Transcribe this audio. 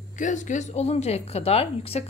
Göz göz oluncaya kadar yüksek